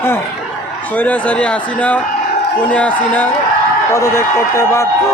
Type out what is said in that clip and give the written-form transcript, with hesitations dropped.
স্বৈরাচারী হাসিনা, খুনি হাসিনা পদত্যাগ করতে বাধ্য।